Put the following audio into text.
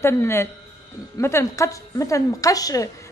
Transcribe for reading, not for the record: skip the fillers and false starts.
ما تنبقاش.